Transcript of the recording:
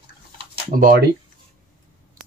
பாடி.